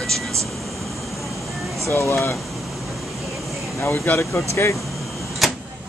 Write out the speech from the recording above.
Richness. So now we've got a cooked cake.